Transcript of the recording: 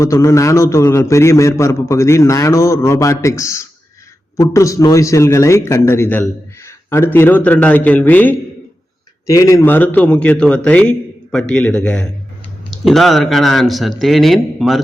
21 நானோ துகள்கள் பெரிய மேற்பரப்பு பகுதி, நானோ ரோபாட்டிக்ஸ், புற்று நோய் செல்களை கண்டறிதல். அடுத்து 22வது கேள்வி, தேனின் மருத்துவ முக்கியத்துவத்தை பட்டியலிடுக. இதான் அதற்கான ஆன்சர். தேனின்.